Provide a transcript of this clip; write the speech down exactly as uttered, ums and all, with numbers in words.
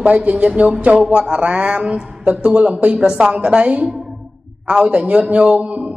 បីជាញាតិញោមចូលវត្តអារាមទទួលអំពីព្រះសង្ឃក្តី ឲ្យតែញាតិញោម។